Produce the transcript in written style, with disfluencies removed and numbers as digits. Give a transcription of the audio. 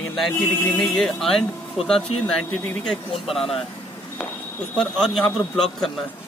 90 degree में ये hand होना चाहिए, 90 डिग्री का एक कोन बनाना है उस पर और यहाँ पर ब्लॉक करना है।